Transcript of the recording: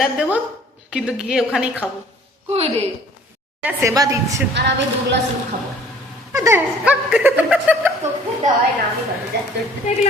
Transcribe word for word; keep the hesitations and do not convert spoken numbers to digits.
দেবো, কিন্তু গিয়ে ওখানেই খাবো। কই রে? সেবা দিচ্ছে। আর আমি দু গ্লাস খাবো। দেখ। তোকে দেওয়াই না, আমি। এগুলো।